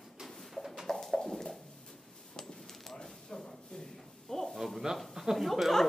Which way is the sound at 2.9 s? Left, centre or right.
Centre.